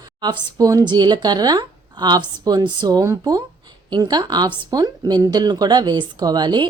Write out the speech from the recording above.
Half spoon జీలకర్ర, half spoon సోంపు, ఇంకా హాఫ్ స్పూన్ మెంతులను కూడా వేసుకోవాలి.